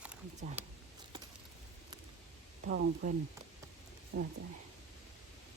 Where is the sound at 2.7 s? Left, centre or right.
Centre.